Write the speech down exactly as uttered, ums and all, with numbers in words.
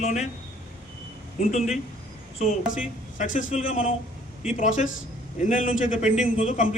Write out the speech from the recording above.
లోనే ఉంటుంది. సో సక్సెస్ఫుల్గా మనం ఈ ప్రాసెస్ ఎన్నేళ్ళ నుంచి అయితే పెండింగ్ ఉందో కంప్లీట్.